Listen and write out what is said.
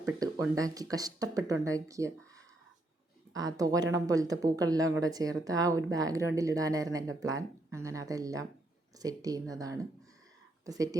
കഷ്ടപ്പെട്ടുണ്ടാക്കിയ ആ തോരണം പോലത്തെ പൂക്കളെല്ലാം കൂടെ ചേർത്ത് ആ ഒരു ബാക്ക്ഗ്രൗണ്ടിൽ ഇടാനായിരുന്നു എന്റെ പ്ലാൻ. അങ്ങനെ അതെല്ലാം സെറ്റ് ചെയ്യുന്നതാണ്. അപ്പോൾ സെറ്റ്.